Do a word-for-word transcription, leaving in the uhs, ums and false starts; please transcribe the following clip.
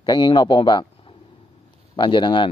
Kenging napa, Pak? Panjenengan?